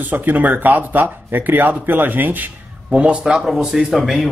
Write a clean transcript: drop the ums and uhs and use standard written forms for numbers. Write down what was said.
Isso aqui no mercado, tá? É criado pela gente. Vou mostrar para vocês também.